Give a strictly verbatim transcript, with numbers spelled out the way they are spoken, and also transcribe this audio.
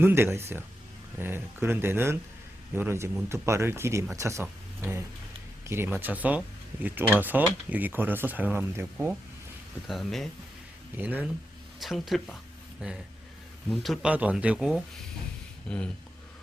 데가 있어요. 예, 그런 데는 요런 이제 문틀바를 길이 맞춰서, 예, 길이 맞춰서 이게 쪼아서 여기 걸어서 사용하면 되고, 그 다음에 얘는 창틀바, 예, 문틀바도 안 되고, 음,